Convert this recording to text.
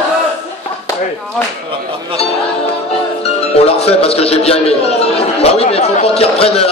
On la refait parce que j'ai bien aimé. Bah oui, mais il faut pas qu'ils reprennent.